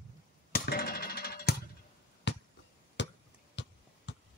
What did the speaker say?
(no speech)